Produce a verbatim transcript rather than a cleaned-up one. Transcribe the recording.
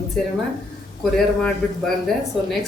ಸೀರೆನ ಕೊರಿಯರ್ ಮಾಡಿಬಿಟ್ಟು ಬಂದೆ. So next.